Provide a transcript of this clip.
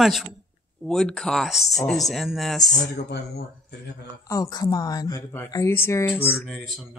Much wood cost is in this? I had to go buy more. They didn't have enough. Oh, come on. I had to buy Are you serious? 280 some.